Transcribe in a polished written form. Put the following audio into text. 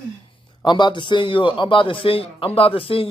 I'm about to send you. I'm about to send.